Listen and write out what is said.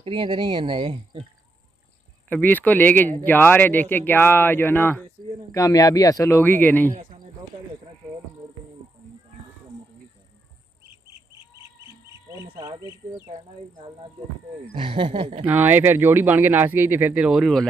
बकरियां तो नहीं है ना ये। अभी इसको लेके जा रहे, देखते हैं क्या जो है ना कामयाबी हासिल होगी कि नहीं। हाँ, ये फिर जोड़ी बन के नाच गई तो फिर तेरे और ही रोला।